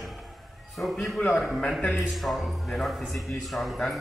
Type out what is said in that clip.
So people are mentally strong, they're not physically strong. Then